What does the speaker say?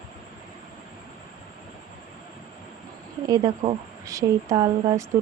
এই দেখো সেই তাল গাছ।